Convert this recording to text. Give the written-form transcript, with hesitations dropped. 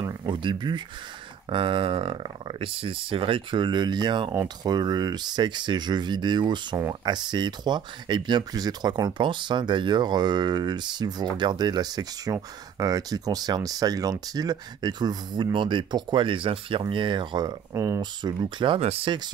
Au début. Et c'est vrai que le lien entre le sexe et jeux vidéo sont assez étroits, et bien plus étroits qu'on le pense, hein. D'ailleurs, si vous regardez la section qui concerne Silent Hill et que vous vous demandez pourquoi les infirmières ont ce look-là, ben c'est